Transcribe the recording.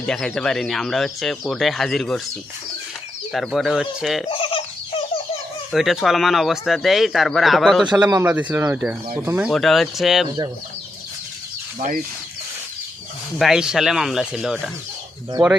দেখাইতে পারিনি, আমরা হচ্ছে কোর্টে হাজির করছি। তারপরে হচ্ছে ওইটা চলমান অবস্থাতেই তারপরে আবার কত সালে মামলা দিয়েছিলেন ওইটা প্রথমে? ওটা হচ্ছে 22 সালে মামলা ছিল ওটা। পরে।